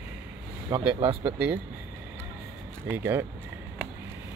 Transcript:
You want that last bit there? There you go.